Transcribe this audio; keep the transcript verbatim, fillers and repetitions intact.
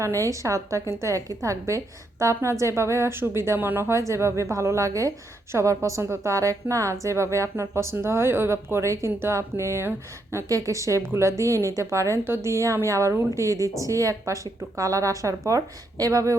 নেই, স্বাদটা কিন্তু একই থাকবে। তা আপনার যেভাবে সুবিধা মনে হয়, যেভাবে ভালো লাগে, সবার পছন্দ তো আর এক না, যেভাবে আপনার পছন্দ হয় ওইভাবে করেই কিন্তু আপনি কেকের শেপগুলো দিয়ে নিতে পারেন। তো দিয়ে আমি আবার উল্টিয়ে দিচ্ছি এক পাশে একটু কালার আসার পর এভাবে।